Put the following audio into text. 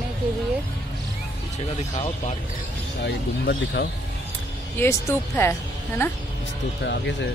के लिए। पीछे का दिखाओ पार्क का, ये गुंबद दिखाओ। ये स्तूप है, है ना? स्तूप है आगे से।